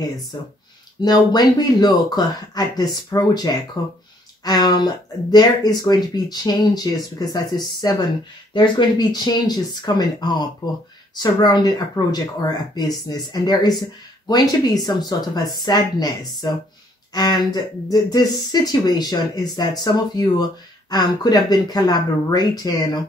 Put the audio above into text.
Is. Now, when we look at this project, there is going to be changes, because that is 7. There's going to be changes coming up surrounding a project or a business, and there is going to be some sort of a sadness. And this situation is that some of you could have been collaborating.